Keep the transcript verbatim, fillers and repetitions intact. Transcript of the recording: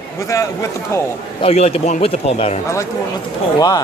Without, with the pole. Oh, you like the one with the pole better? I like the one with the pole. Why?